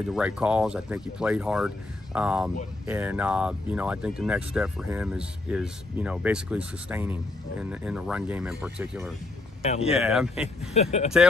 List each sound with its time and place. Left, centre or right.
0.1 s speech: centre
9.6 s speech: left
9.8 s speech: centre
10.7 s speech: left